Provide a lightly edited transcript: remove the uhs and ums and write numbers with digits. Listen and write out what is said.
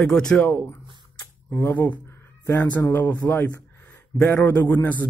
Gotel, love of fans and love of life. Better the goodness.